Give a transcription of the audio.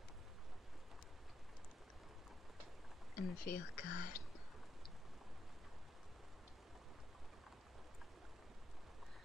And feel good.